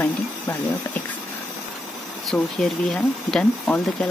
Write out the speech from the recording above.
Finding value of x. So here we have done all the calculations.